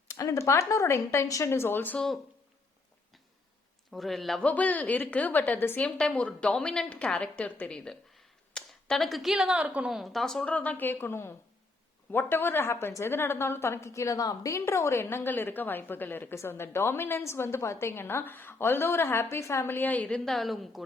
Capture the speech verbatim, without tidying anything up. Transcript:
And இந்த பார்ட்னரோட intention is also ஒரு lovable இருக்கு, but at the same time ஒரு டாமினன்ட் கேரக்டர் தெரியுது. தனக்கு கீழே தான் இருக்கணும், தான் சொல்றது தான் கேட்கணும், what ever happens, எது நடந்தாலும் தனக்கு கீழே தான் அப்படின்ற ஒரு எண்ணங்கள் இருக்க வாய்ப்புகள் இருக்கு. ஸோ அந்த டாமினன்ஸ் வந்து பார்த்தீங்கன்னா, ஆல்தோ ஒரு ஹாப்பி ஃபேமிலியா இருந்தாலும் கூட.